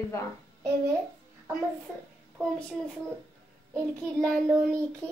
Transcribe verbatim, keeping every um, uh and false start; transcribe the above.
Evet. Ama Pompiş'in eli kirlendi, onu yıkayayım.